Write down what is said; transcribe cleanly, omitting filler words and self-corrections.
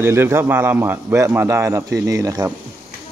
อย่าลืมครับมาละหมาดแวะมาได้นะครับที่นี่นะครับ